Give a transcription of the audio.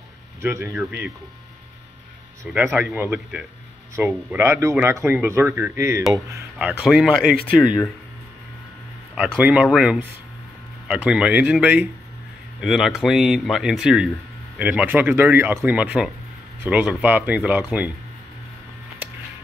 Judging your vehicle. So that's how you want to look at that. So what I do when I clean Berzerker is I clean my exterior, I clean my rims, I clean my engine bay, and then I clean my interior. And if my trunk is dirty, I'll clean my trunk. So those are the 5 things that I'll clean.